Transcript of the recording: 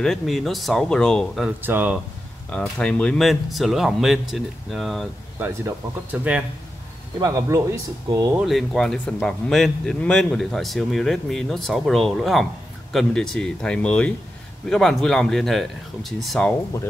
Redmi Note 6 Pro đang được chờ thay mới main, sửa lỗi hỏng main trên tại didongcaocap.vn. Các bạn gặp lỗi sự cố liên quan đến phần bảng main, đến main của điện thoại Xiaomi Redmi Note 6 Pro lỗi hỏng, cần một địa chỉ thay mới, quý các bạn vui lòng liên hệ 096.